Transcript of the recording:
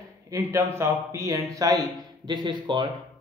In terms of P and psi, this is called